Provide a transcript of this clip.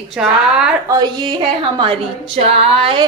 4 और ये है हमारी चाय।